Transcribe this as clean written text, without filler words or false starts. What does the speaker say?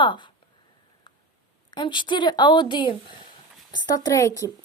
М4А1 статреки.